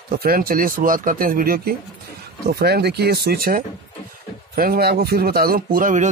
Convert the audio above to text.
तो फ्रेंड चलिए शुरुआत करते हैं इस वीडियो की। तो फ्रेंड देखिए ये स्विच है। फ्रेंड्स मैं आपको फिर बता दूं, पूरा वीडियो।